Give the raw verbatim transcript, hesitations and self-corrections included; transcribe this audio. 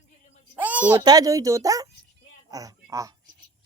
તોતા જોઈ તોતા. આ આ.